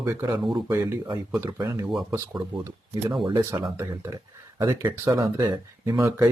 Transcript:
ಬೇಕಾದ್ರೆ ಆ 100 ರೂಪಾಯಲ್ಲಿ ಆ 20 ರೂಪಾಯಿನ ನೀವು ವಾಪಸ್ ಕೊಡ್ಬೋದು. ಇದನ್ನ ಒಳ್ಳೆ ಸಾಲ ಅಂತ ಹೇಳ್ತಾರೆ. ಅದೇ ಕೆಟ್ಟ ಸಾಲ ಅಂದ್ರೆ ನಿಮ್ಮ ಕೈ.